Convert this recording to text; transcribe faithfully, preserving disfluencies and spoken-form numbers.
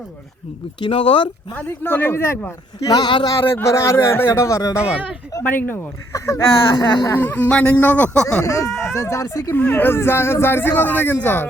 কি নগর? মানিকনগর। একবার। না, আর আর একবার, আর এটা এটা বার, এটা বার। মানিকনগর। মানিকনগর। জার্সি কি? জার্সি কত দিয়ে কিনছ?